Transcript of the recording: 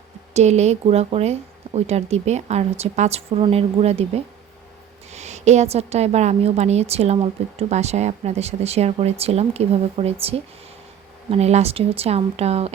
টেলে গুঁড়া করে ওইটার দিবে, আর হচ্ছে পাঁচ ফোড়নের গুঁড়া দিবে। এই আচারটা এবার আমিও বানিয়েছিলাম অল্প একটু বাসায়, আপনাদের সাথে শেয়ার করেছিলাম কিভাবে করেছি। মানে লাস্টে হচ্ছে আমটা।